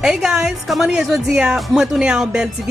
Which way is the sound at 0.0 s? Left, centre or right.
Centre.